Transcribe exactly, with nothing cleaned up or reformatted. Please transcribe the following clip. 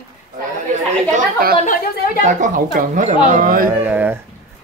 Xạo thì xạo cho nó thông minh hơn chút xíu chứ. Ta có hậu cần hết rồi ba ơi. Rồi, rồi, rồi.